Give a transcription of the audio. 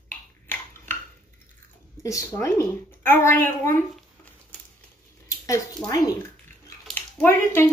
It's slimy. Alrighty, everyone. It's slimy. What do you think?